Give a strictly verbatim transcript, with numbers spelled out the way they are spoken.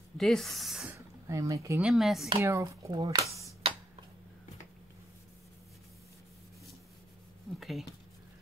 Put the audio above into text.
This, I'm making a mess here, of course. Okay.